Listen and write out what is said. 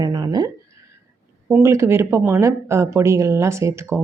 நான். உங்களுக்கு விருப்பமான பொடிகள்லாம் சேர்த்துக்கோங்க.